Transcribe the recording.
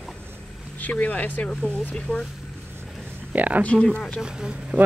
She realized they were poles before. Yeah. She did not jump them.